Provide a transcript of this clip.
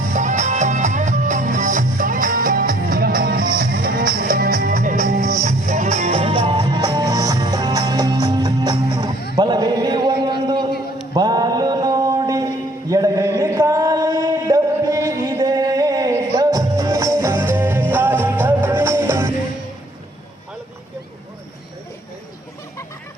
ಬಲಗೈಲಿ ಒಂದು ಬಾಲು ನೋಡಿ, ಎಡಗೈಲಿ ಖಾಲಿ ಡಬ್ಬಿ ಇದೆ, ಡಬ್ಬಿ ಇದೆ, ಖಾಲಿ ಡಬ್ಬಿ.